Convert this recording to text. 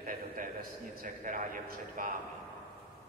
Do té vesnice, která je před vámi.